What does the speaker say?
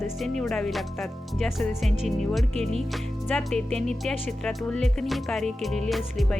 सदस्य निवडावे लागतात. ज्या सदस्यांची निवड केली जाते त्यांनी त्या क्षेत्रात उल्लेखनीय कार्य केलेले असले पाहिजे.